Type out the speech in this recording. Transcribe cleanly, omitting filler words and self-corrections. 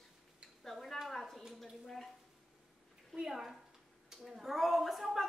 But we're not allowed to eat them anymore. We are. Girl, what's up about